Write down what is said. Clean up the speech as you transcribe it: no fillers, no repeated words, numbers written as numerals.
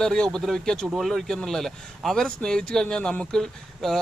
ഉപദ്രവിക്കുക, ചുടുവെള്ളം ഒഴിക്കുക എന്നുള്ളതല്ല. അവരെ സ്നേഹിച്ചു കഴിഞ്ഞാൽ നമുക്ക്